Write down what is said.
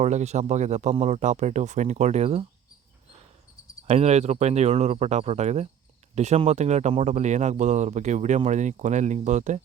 ಒಳ್ಳೆ ಶಾಂಪಾಗಿ ದಪ್ಪ ಮಾಲು, top rate, fine quality ಅದು 550 ರೂಪಾಯಿಂದ 700 ರೂಪಾಯಿ ಟಾಪ್ ರೇಟ್ ಆಗಿದೆ. ಡಿಸೆಂಬರ್ ತಿಂಗಳ ಟೊಮೊಟೊ ಬೆಲೆ ಏನಾಗ್ಬೋದು ಅನ್ನೋದ್ರ ಬಗ್ಗೆ ವಿಡಿಯೋ ಮಾಡಿದ್ದೀನಿ. ಕೊನೆಯಲ್ಲಿ ಲಿಂಕ್ ಬರುತ್ತೆ.